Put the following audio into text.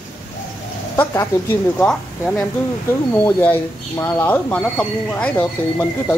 Tất cả tiệm chim đều có, thì anh em cứ mua về mà lỡ mà nó không ấy được thì mình cứ tự.